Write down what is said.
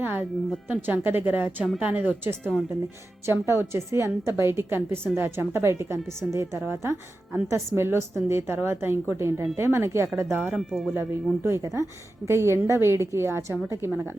మొత్తం చంక దగ్గర చెమట అనేది వచ్చేస్తూ ఉంటుంది. చెమట వచ్చేసి అంత బయటికి కనిపిస్తుంది, ఆ చెమట బయటికి కనిపిస్తుంది. తర్వాత అంత స్మెల్ వస్తుంది. తర్వాత ఇంకోటి ఏంటంటే మనకి అక్కడ దారం పోగులు అవి ఉంటాయి కదా, ఇంకా ఎండ వేడికి ఆ చెమటకి మనకు.